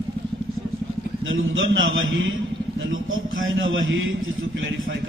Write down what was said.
Nalungdon nauva hin, nalung opkhai nauva hin, chuchu clarify